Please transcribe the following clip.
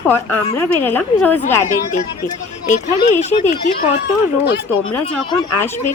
পর আমরা বেরোলাম রোজ গার্ডেন দেখতে। এখানে এসে দেখি কত রোজ। তোমরা যখন আসবে।